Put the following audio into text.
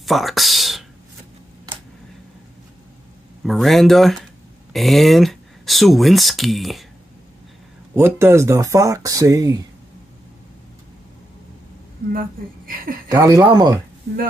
Fox. Miranda and Sowinski. What does the fox say? Nothing. Dalai Lama. No.